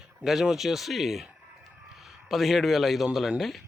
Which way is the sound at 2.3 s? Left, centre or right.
Centre.